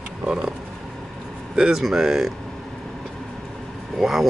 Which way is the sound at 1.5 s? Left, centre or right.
Centre.